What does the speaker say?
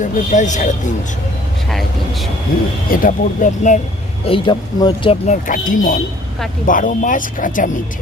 যাবে প্রায় 350। 350। এটা পড়বে আপনার, এইটা হচ্ছে আপনার কাটিমন, 12 মাস কাঁচা মিঠে।